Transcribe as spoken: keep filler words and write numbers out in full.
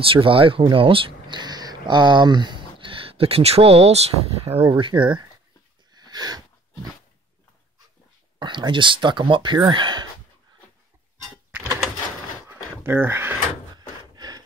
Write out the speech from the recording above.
Survive, who knows. Um, the controls are over here. I just stuck them up here. They're